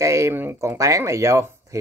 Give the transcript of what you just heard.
cái con tán này vô.